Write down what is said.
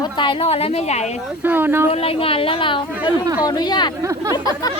ตายรอดแล้วแม่ใหญ่ โอ้เนาะ โดนรายงานแล้วเราลืมขออนุญาต